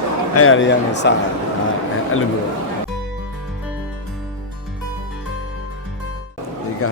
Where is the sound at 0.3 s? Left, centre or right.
Left.